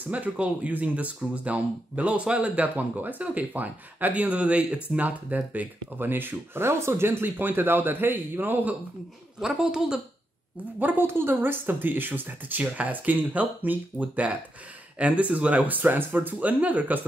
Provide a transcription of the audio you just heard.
Symmetrical using the screws down below. So I let that one go. I said, okay, fine. At the end of the day, it's not that big of an issue. But I also gently pointed out that, hey, you know, what about all the rest of the issues that the chair has? Can you help me with that? And this is when I was transferred to another customer.